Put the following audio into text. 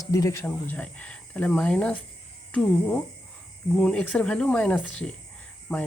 Direction বোঝায়। তাহলে -2 গুণ এক্সের ভ্যালু -3।